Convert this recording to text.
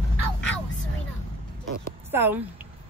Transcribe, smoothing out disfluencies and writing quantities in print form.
Ow, ow, Serena. So.